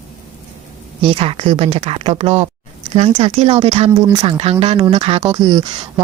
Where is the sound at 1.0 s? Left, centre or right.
Right.